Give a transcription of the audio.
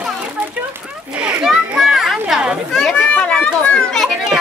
Anda, vete para las 12.